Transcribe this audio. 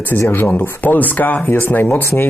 Decyzjach rządów. Polska jest najmocniej